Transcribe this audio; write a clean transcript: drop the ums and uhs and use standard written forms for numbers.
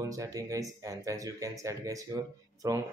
Setting guys, and friends, you can set guys your from.